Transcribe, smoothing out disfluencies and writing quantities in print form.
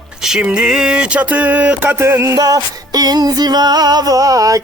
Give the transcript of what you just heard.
Şimdi çatı katında inziva.